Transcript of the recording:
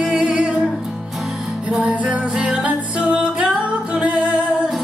Naisen silmät sulkeutuneet.